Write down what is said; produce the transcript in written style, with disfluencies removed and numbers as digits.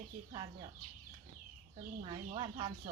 คิดผ่านแล้ว ก็ลุงหมายเมื่อวานผ่าน